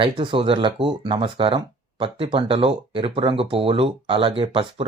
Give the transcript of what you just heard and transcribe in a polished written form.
రైతు సోదరులకు నమస్కారం. పత్తి పంటలో ఎరుపు రంగు పువ్వులు అలాగే పసుపు.